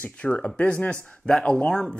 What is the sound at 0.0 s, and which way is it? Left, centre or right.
Speech, left.